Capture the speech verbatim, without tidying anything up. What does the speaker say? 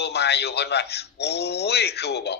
มาอยู่เพิ่นว่าโอ้ยคือบ่บอก